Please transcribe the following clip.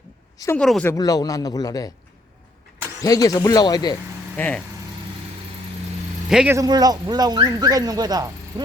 시동 걸어보세요. 물 나오나 안 나오나 볼라래. 배기에서 물 나와야 돼. 예. 배기에서 물 나오면 문제가 있는 거야, 다.